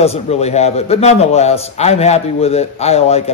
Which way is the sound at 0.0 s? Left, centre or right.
Centre.